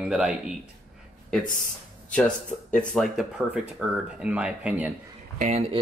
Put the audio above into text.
That I eat. It's like the perfect herb in my opinion. And